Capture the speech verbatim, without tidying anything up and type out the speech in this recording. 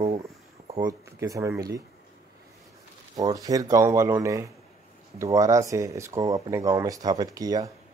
खोद के समय मिली और फिर गांव वालों ने दोबारा से इसको अपने गांव में स्थापित किया।